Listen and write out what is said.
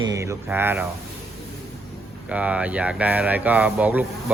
นี่ลูกค้าเรา ก็อยากได้อะไรก็บอกลูก